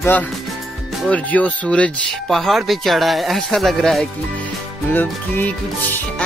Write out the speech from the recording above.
और जो सूरज पहाड़ पे चढ़ा है, ऐसा लग रहा है कि मतलब कि कुछ।